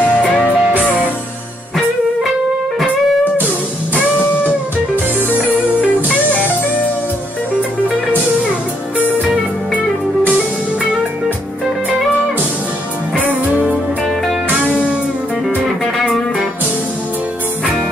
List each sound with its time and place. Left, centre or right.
0.2 s music: left
13.1 s music: right
14.6 s music: left